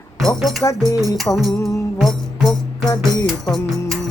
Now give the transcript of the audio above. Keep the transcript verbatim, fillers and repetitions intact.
ఒక్కొక్క దీపం ఒక్కొక్క దీపం.